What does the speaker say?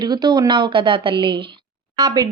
తిరుగుతూ ఉన్నావు కదా తల్లి. నా బిడ్డ.